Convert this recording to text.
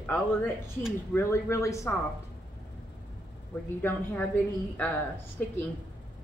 All of that cheese really, really soft, where you don't have any sticking.